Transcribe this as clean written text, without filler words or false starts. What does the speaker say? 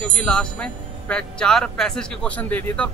क्योंकि लास्ट में 4 पैसेज के क्वेश्चन दे दिए थे और।